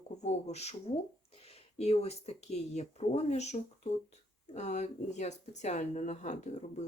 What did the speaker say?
Бокового шву. І ось такий є проміжок тут. Я спеціально, нагадую, робила.